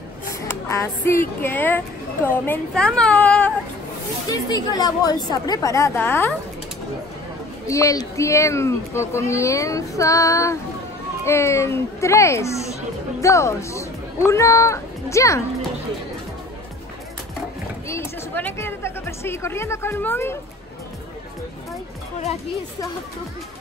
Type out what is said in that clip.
Así que ¡comenzamos! Yo estoy con la bolsa preparada. Y el tiempo comienza en 3, 2, 1, ¡ya! Y se supone que yo te tengo que perseguir corriendo con el móvil. Ay, por aquí está.